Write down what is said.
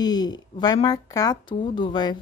Vai marcar tudo, vai.